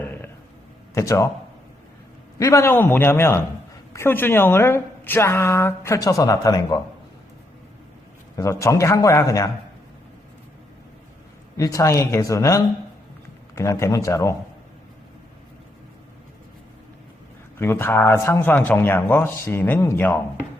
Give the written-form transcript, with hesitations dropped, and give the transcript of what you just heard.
됐죠? 일반형은 뭐냐면 표준형을 쫙 펼쳐서 나타낸 거. 그래서 전개한 거야, 그냥. 1차항의 계수는 그냥 대문자로. 그리고 다 상수항 정리한 거 C는 0.